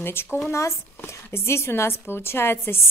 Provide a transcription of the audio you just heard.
У нас. Здесь у нас получается.